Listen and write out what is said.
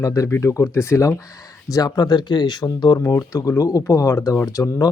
ওনাদের ভিডিও করতেছিলাম যে আপনাদেরকে এই সুন্দর মুহূর্তগুলো উপহার দেওয়ার জন্য।